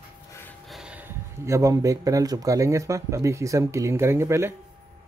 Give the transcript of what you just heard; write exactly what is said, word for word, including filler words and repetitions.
अब हम back panel चिपका लेंगे इसमें। अभी इसे हम क्लीन करेंगे पहले।